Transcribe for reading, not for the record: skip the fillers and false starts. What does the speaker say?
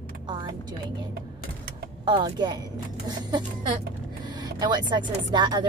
I'm doing it again. And what sucks is that other